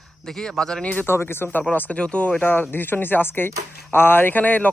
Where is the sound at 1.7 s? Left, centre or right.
Left.